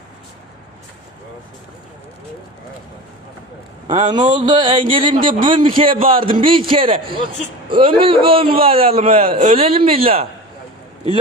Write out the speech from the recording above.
Ha ne oldu? Engelim diye bir kere bağırdım bir kere. Ömür boyu mu bağıralım ya? Ölelim illa.